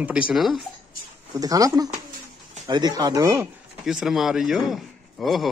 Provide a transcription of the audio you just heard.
Competition है ना, तो दिखाना अपना। अरे दिखा दो, क्यों शर्मा रही हो? ओहो।